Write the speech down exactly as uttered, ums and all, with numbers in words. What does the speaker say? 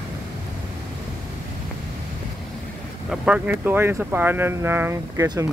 Ang park nito ay nasa paanan ng Quezon.